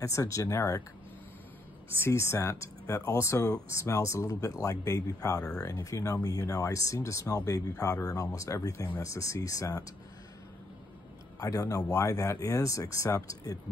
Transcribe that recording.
It's a generic sea scent that also smells a little bit like baby powder. And if you know me, you know I seem to smell baby powder in almost everything that's a sea scent. I don't know why that is, except it